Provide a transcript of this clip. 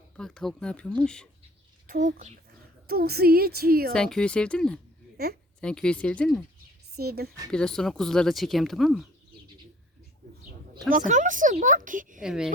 Bak tavuk ne yapıyormuş? Tavuk suyu içiyor. Sen köyü sevdin mi? He? Sen köyü sevdin mi? Sevdim. Biraz sonra kuzuları da çekeyim, tamam mı? Tamam sen. Bakar mısın? Bak. Evet.